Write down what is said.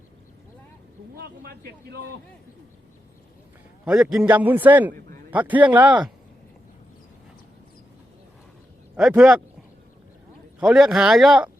ถุงงอกประมาณ7 กิโล เขาจะกินยำวุ้นเส้น พักเที่ยงแล้ว ไอ้เผือก เขาเรียกหาอีกแล้ว